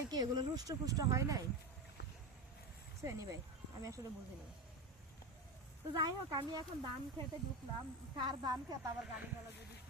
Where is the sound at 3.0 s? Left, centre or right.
Right.